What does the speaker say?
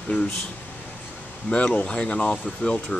There's metal hanging off the filter.